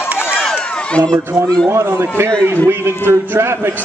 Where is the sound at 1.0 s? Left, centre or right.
Right.